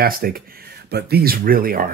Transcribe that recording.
But these really are.